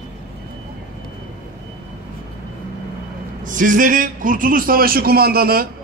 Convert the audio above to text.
Sizleri Kurtuluş Savaşı Kumandanı